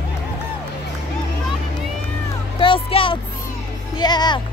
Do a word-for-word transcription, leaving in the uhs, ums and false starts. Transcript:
Girl Scouts! Yeah!